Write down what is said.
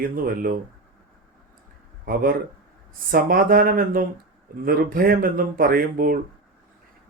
ചെയ്യുന്നുവല്ലോ. അവർ സമാധാനമെന്നും നിർഭയമെന്നും പറയുമ്പോൾ.